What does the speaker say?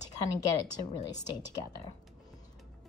To kind of get it to really stay together.